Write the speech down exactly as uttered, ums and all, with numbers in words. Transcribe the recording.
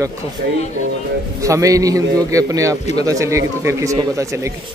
रखो। हमें ही नहीं हिंदुओं के अपने आप की पता चलेगी तो फिर किसको पता चलेगी।